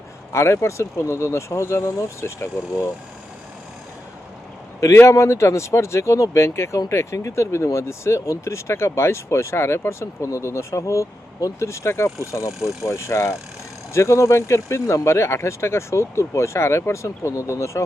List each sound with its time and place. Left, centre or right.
0.3 s speech: left
5.0 s speech: left
11.6 s speech: left
12.5 s speech: centre
12.8 s speech: left